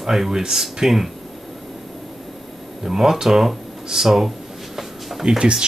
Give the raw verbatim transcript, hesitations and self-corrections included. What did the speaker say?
I will spin the motor, so it is.